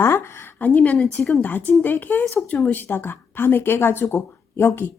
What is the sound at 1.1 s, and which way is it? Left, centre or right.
Speech, centre.